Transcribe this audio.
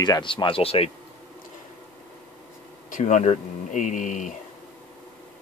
I just might as well say 280.